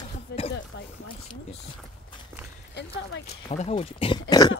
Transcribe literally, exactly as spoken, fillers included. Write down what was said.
Have a dirt bike license. Yeah. Isn't that like? How the hell would you? Isn't that